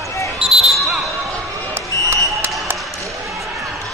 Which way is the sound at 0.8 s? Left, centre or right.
Centre.